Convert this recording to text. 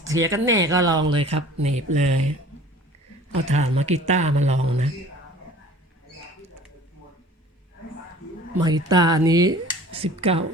เสียกันแน่ก็ลองเลยครับหนีบเลย เอาถ่านมากีต้ามาลองนะ มากีต้าอันนี้19